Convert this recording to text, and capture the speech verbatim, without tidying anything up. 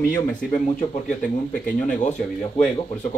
Mío me sirve mucho porque yo tengo un pequeño negocio de videojuegos, por eso.